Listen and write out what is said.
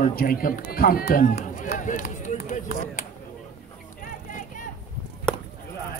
Jacob Compton.